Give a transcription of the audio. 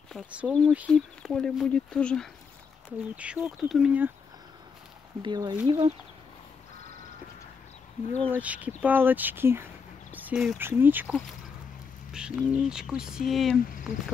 Подсолнухи поле будет тоже. Лучок тут у меня. Белая ива. Елочки, палочки. Сею пшеничку. Пшеничку сеем. Будет.